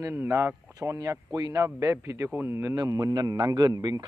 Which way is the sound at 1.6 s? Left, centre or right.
Right.